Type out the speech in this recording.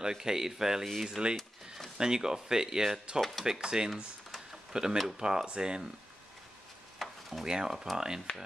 Located fairly easily. Then you've got to fit your top fixings, put the middle parts in, or the outer part in first.